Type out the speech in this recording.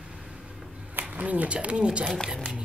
ミニちゃん、ミニちゃん行った、ミニ。